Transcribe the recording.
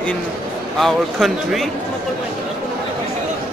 In our country.